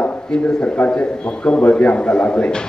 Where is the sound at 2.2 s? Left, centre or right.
Left.